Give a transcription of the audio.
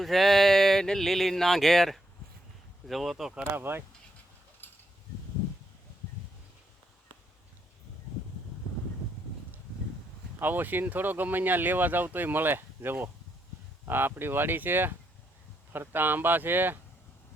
છે ને લીલી ના ઘેર. જવો તો ખરા ભાઈ. આવો સીન થોડો ગમે ત્યાં લેવા જાવ તોય મળે. જવો, આ આપણી વાડી છે, ફરતા આંબા છે.